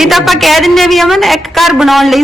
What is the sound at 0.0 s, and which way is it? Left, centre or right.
A woman's voice, centre.